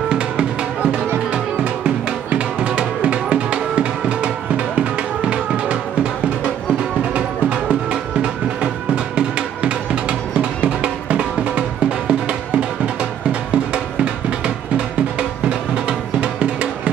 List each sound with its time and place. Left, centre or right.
2.2 s music: right
7.2 s music: right
16.2 s music: right